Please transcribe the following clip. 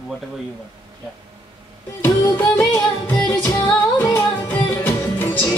Whatever you want. Yeah. धूप में आकर, छाँव में आकर।